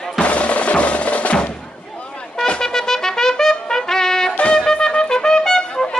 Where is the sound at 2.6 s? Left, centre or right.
Centre.